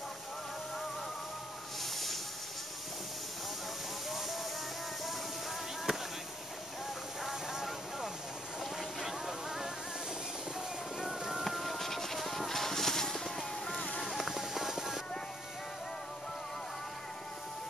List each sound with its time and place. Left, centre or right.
5.9 s fireworks: centre
7.2 s a sound: centre
11.0 s music: centre
11.4 s music: centre
14.0 s music: centre